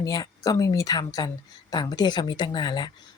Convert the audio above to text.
เนี้ยก็ไม่มีทำกันต่างประเทศเขามีตั้งนานแล้ว